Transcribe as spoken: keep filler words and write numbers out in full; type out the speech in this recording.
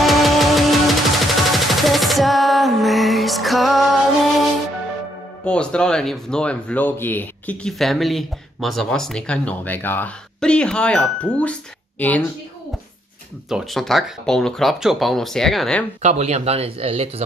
The summer's calling. Pozdravljeni v novem vlogi. Kiki Family ima za vas nekaj novega. Prihaja pust in... Točno tako. Polno krapčev, polno vsega, ne? Kaj bo Liam danes, eh, letos za